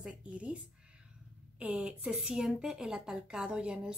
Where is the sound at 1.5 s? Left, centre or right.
Right.